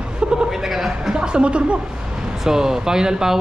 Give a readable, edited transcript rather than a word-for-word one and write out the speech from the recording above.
Wait, teka lang. Ang lakas sa motor mo. So, final power.